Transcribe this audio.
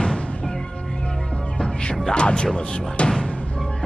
Şimdi acımız var.